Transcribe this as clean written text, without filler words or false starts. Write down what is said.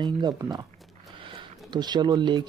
अपना। तो चलो लेके।